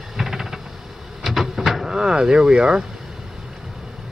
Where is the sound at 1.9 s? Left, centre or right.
Centre.